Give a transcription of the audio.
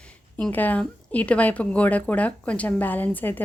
ఇంకా ఇటువైపు గోడ కూడా కొంచెం బ్యాలెన్స్ అయితే.